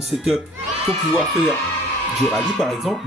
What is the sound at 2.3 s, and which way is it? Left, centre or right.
Speech, centre.